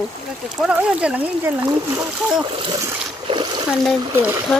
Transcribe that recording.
Qhuav los ntse leev ntse leev. Qhov ntawd tias qhuav.